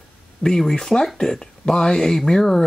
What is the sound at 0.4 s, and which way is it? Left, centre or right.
Speech, centre.